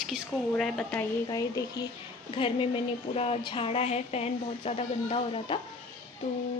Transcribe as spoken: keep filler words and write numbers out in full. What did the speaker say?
किसको हो रहा है बताइएगा। ये देखिए घर में मैंने पूरा झाड़ा है, फ़ैन बहुत ज़्यादा गंदा हो रहा था तो।